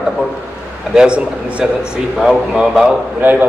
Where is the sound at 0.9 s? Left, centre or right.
Centre.